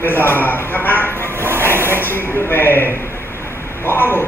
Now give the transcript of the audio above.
Bây giờ các bác, anh các chị cứ về gõ một.